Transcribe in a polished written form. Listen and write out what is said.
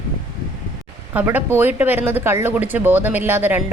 അവിടെ പോയിട്ട് വരുന്നത് കള്ളു കുടിച്ച് ബോധമില്ലാതെ രണ്ട്.